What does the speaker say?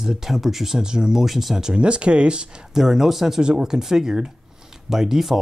A temperature sensor and a motion sensor. In this case, there are no sensors that were configured by default.